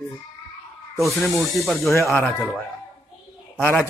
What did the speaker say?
तो उसने मूर्ति पर जो है आरा चलवाया। आरा।